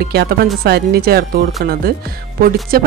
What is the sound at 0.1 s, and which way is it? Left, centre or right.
Speech, right.